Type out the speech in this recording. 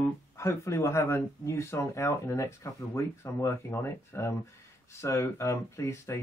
Hopefully we'll have a new song out in the next couple of weeks. I'm working on it. So please stay